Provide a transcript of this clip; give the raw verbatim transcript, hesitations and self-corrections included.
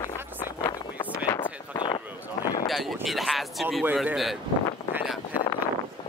You have to say worth it when you spend ten fucking euros on it. Yeah, it has to be All the way there. worth it. Yeah.